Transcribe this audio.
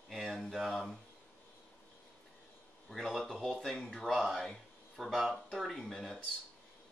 And we're going to let the whole thing dry for about 30 minutes.